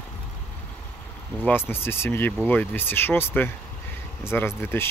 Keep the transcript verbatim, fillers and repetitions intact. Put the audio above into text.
У власності сім'ї було і двісті шосте, і зараз дві тисячі.